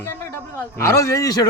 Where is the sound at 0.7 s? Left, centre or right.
Left.